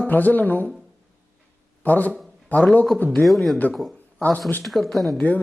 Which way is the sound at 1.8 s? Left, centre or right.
Left.